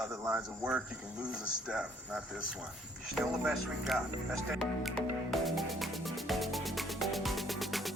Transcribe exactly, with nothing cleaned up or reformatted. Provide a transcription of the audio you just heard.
Other lines of work, you can lose a step. Not this one. You're still the best we got. Best.